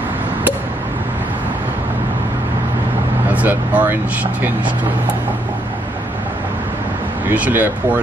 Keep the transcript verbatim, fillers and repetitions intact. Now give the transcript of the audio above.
Has that orange tinge to it. Usually I pour